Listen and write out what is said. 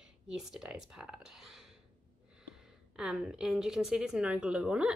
Yesterday's part. And you can see there's no glue on it.